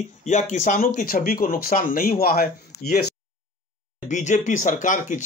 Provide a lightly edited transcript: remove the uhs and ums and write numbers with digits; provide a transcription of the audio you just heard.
या किसानों की छवि को नुकसान नहीं हुआ है, ये बीजेपी सरकार की।